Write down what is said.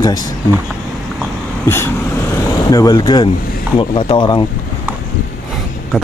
Guys, ini. Ih, Nabalgan. Kata orang.